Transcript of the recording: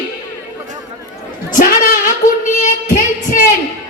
যারা আগুন নিয়ে খেলছেন।